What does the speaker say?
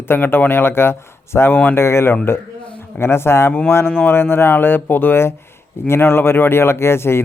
കുരുത്തം കെട്ട പണികളൊക്കെ സാബുമാന്റെ കയ്യിലുണ്ട്. അങ്ങനെ സാബുമോൻ എന്ന് പറയുന്ന ഒരാൾ പൊതുവെ ഇങ്ങനെയുള്ള പരിപാടികളൊക്കെയാണ് ചെയ്യുന്നത്.